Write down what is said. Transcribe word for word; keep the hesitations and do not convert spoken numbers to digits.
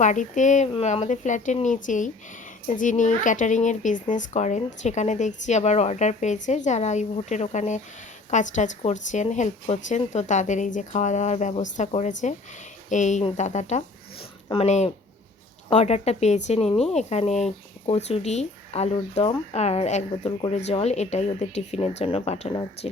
বাড়িতে আমাদের ফ্ল্যাটের নিচেই যিনি ক্যাটারিংয়ের বিজনেস করেন, সেখানে দেখছি আবার অর্ডার পেয়েছে, যারা ওই ভোটের ওখানে কাজ টাজ করছেন, হেল্প করছেন, তো তাদের এই যে খাওয়া দাওয়ার ব্যবস্থা করেছে এই দাদাটা, মানে অর্ডারটা পেয়েছেন ইনি। এখানে কচুরি, আলুর দম আর এক বোতল করে জল, এটাই ওদের টিফিনের জন্য পাঠানো হচ্ছিল।